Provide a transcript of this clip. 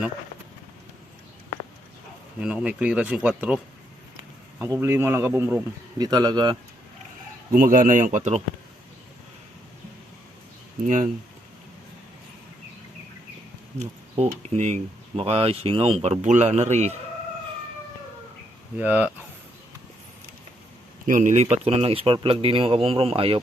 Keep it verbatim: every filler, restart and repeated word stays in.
No? Yan ako, may clearance yung four. Ang problema lang, kabumrum, hindi talaga gumagana yung four. Yan. Naku, ining makasingaw, barbula na rin. Kaya yun, nilipat ko na ng spark plug din mga kabumrum. Ayaw.